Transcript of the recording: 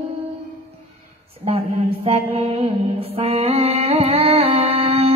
ស្ដាប់សិក្សា។